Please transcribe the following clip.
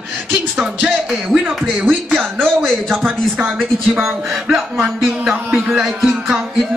Kingston J.A., we no play with girl, no way. Japanese call me Ichiban. Black man ding dong, big like King Kong. It.